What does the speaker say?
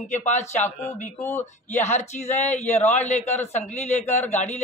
उनके पास चाकू बीकू ये हर चीज़ है। ये रॉड लेकर, संकली लेकर, गाड़ी।